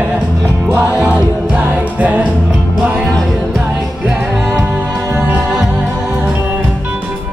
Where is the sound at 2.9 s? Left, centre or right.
Centre.